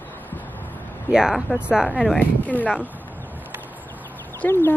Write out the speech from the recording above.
Yeah, that's that. Anyway, yun lang. Diyan lang.